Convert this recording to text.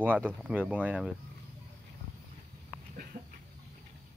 Bunga tuh, ambil bunganya, ambil.